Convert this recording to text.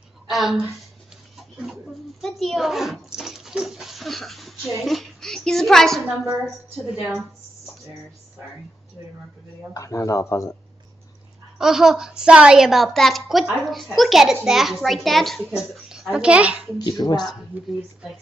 Video. Jay, You surprised. The number to the downstairs. Sorry, did I interrupt the video? Not at all. Pause it. Uh-huh. Sorry about that. Quick, I will text that quick edit there, to you just in right, Dad? case, because I will Okay. Keep your ask him to do voice that, but he leaves like.